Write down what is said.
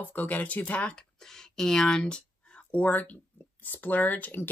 Go get a 2-pack and or splurge and